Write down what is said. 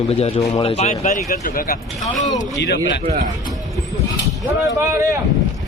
બજાર જોવા મળે છે.